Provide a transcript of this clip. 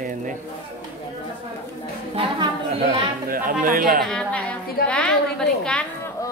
Ini. Alhamdulillah. Alhamdulillah. Anak-anak yang sudah memberikan.